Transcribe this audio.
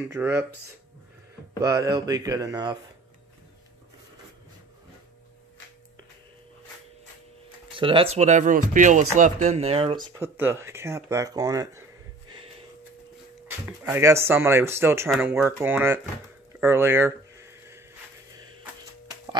Drips, but it'll be good enough. So that's whatever fuel was left in there. Let's put the cap back on it. I guess somebody was still trying to work on it earlier.